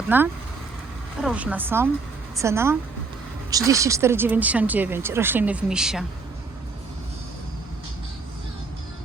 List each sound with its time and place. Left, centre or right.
0.1 s a woman's voice: centre